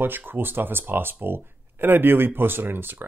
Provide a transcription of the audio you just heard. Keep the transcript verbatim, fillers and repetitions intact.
Much cool stuff as possible, and ideally post it on Instagram.